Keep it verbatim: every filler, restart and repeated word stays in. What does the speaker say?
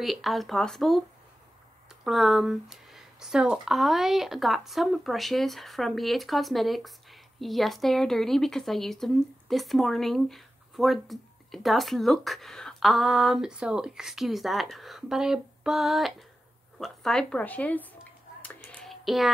As possible. Um, so I got some brushes from B H Cosmetics. Yes, they are dirty because I used them this morning for das look. Um, so excuse that. But I bought, what, five brushes. And